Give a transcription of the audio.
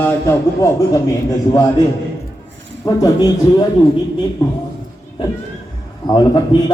เจ้าคือพ่อคือเขมรแต่สิว่าดิ ก็จะมีเชื้ออยู่นิดๆ เอาละครับพี่.